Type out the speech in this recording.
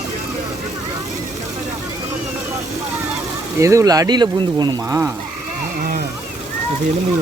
எது உள்ள அடியில் பூந்து போகணுமா? இப்போ எலும்பு.